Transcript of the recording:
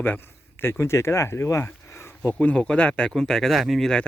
แบบ7x7ก็ได้ หรือว่า6x6ก็ได้8x8ก็ได้ไม่มีอะไร